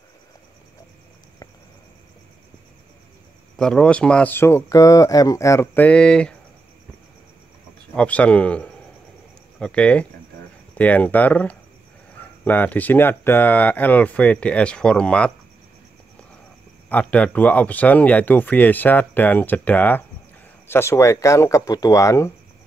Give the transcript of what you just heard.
Terus masuk ke MRT option. Oke, di enter. Nah, di sini ada LVDS format. Ada dua option, yaitu VESA dan jeda. Sesuaikan kebutuhan.